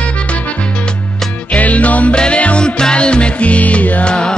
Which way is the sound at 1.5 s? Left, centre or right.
Left.